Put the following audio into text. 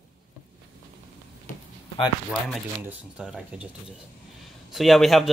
Why am I doing this instead? I could just do this. So yeah, we have